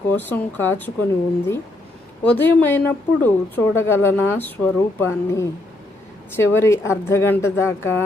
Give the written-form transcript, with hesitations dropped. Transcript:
కోసం కాచుకొని ఉంది. ఉదయమైనప్పుడు చూడగలనా స్వరూపాన్ని? చివరి అర్ధగంట దాకా.